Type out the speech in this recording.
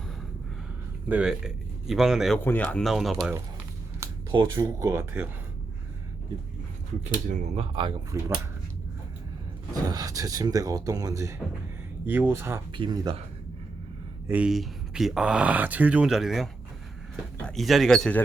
근데 왜 이 방은 에어컨이 안 나오나 봐요. 더 죽을 것 같아요. 불 켜지는 건가? 아, 이건 불이구나. 자, 제 침대가 어떤 건지. 254B입니다. A, B. 아, 제일 좋은 자리네요. 아, 이 자리가 제 자리.